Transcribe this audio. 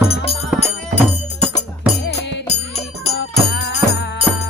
দুঃখেরই কপাল।